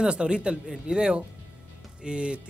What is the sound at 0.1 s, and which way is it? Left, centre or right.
Speech, right.